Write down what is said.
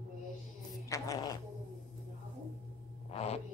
열심히 해서 기도 하고.